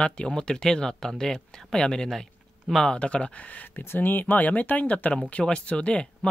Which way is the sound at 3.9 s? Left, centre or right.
Left.